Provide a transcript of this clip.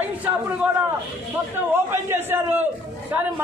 Wine షాపులు కూడా మొత్తం ఓపెన్ చేశారు. కానీ.